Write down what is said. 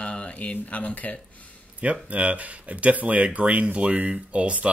in Amonkhet. Yep, definitely a green-blue all-star.